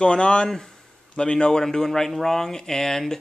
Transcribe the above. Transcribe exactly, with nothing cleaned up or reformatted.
Going on. Let me know what I'm doing right and wrong, and